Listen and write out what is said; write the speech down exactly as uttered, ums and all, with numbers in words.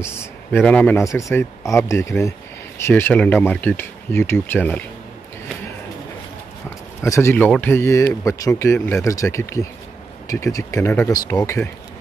मेरा नाम है नासिर सईद, आप देख रहे हैं Sher Shah Landa market YouTube channel. अच्छा जी, लॉट है ये बच्चों के लेदर जैकेट की, ठीक है जी, कनाडा का स्टॉक है।